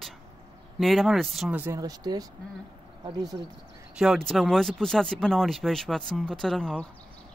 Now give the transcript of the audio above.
Nee, da haben wir letztens schon gesehen, richtig? Mhm. Ja, die zwei Mäusebussard sieht man auch nicht bei den Schwarzen, Gott sei Dank auch.